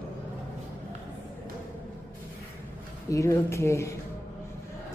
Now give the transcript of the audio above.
이렇게.